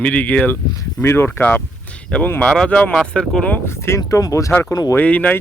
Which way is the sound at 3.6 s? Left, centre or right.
Left.